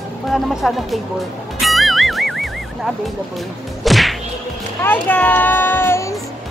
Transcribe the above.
Wala na masyadong flavor na available. Hi guys!